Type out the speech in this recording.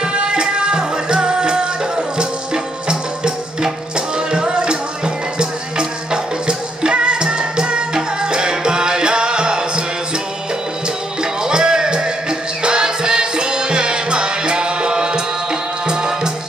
Yemaya Sesu,